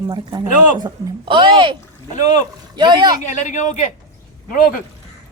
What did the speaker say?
മറക്കാനാവാത്ത സ്വപ്നം. ഓയ്. ഹലോ. യോ, യോ. എല്ലാരും ഇങ്ങനെ നോക്കേ, ഇങ്ങോട്ട് നോക്ക്.